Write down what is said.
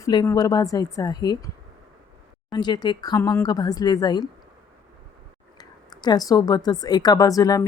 फ्लेमवर भाजायचं आहे, म्हणजे ते खमंग भाजले जाईल. त्यासोबतच एका बाजूला मी.